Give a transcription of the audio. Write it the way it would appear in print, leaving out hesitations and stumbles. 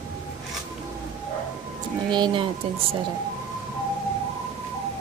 Lagay natin sa ref.